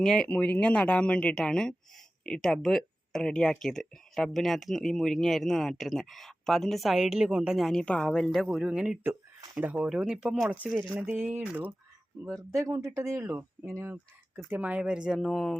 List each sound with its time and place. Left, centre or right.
0.0 s speech: centre
7.6 s speech: centre
8.4 s speech: centre
11.1 s speech: right
12.3 s speech: right
14.6 s speech: centre